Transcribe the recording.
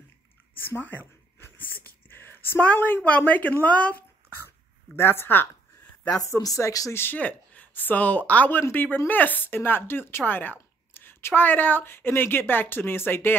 Smile. Smiling while making love, that's hot. That's some sexy shit. So I wouldn't be remiss and not try it out. Try it out and then get back to me and say, damn,